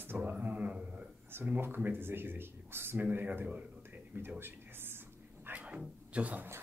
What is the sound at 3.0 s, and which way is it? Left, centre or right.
Speech, right.